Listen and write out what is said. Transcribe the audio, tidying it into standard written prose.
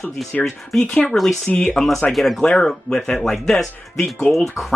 Series, but you can't really see unless I get a glare with it like this, the gold crown.